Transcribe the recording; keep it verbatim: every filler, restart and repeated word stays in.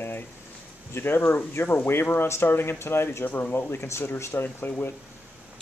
Night. Did you ever, did you ever waver on starting him tonight? Did you ever remotely consider starting Clay Whitt?